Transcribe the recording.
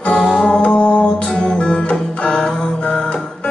어두운 방.